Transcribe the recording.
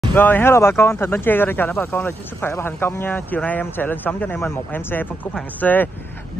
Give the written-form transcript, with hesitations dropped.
Rồi hello bà con, Thịnh Bến Tre ra đây chào bà con là chúc sức khỏe và thành công nha. Chiều nay em sẽ lên sóng cho anh em mình một em xe phân khúc hạng C.